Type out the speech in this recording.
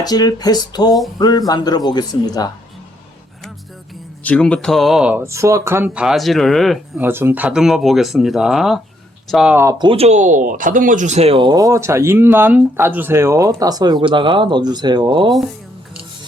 바질 페스토를 만들어 보겠습니다. 지금부터 수확한 바질을 좀 다듬어 보겠습니다. 자, 보조 다듬어 주세요. 자, 잎만 따주세요. 따서 여기다가 넣어주세요.